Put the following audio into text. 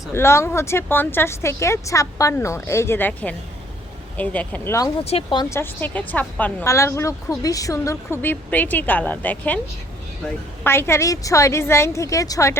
Long হচ্ছে 50 থেকে 56। এই যে দেখেন, এই দেখেন, লং হচ্ছে 50 থেকে 56। কালারগুলো খুবই সুন্দর, খুবই প্রিটি কালার দেখেন। পাইকারি 6 ডিজাইন থেকে 6টা।